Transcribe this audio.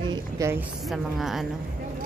Guys, sa mga ano.